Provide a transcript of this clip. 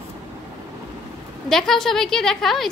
দেখাও সবাইকে, দেখাও।